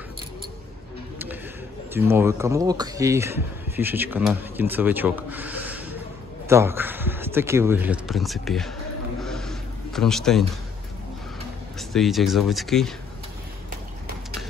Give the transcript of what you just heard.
Дюймовий камлок і фішечка на кінцевичок. Так, такий вигляд, в принципі. Кронштейн стоїть як заводський.